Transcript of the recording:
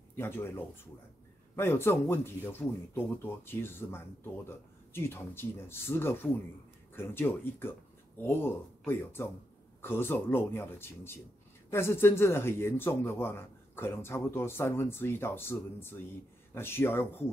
尿就会漏出来。那有这种问题的妇女多不多？其实是蛮多的。据统计呢，10个妇女可能就有一个偶尔会有这种咳嗽漏尿的情形。但是真正的很严重的话呢，可能差不多1/3到1/4，那需要用护。